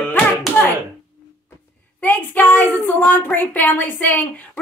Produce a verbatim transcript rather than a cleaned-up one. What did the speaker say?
Packwood. Thanks, guys. It's the Longparade family saying.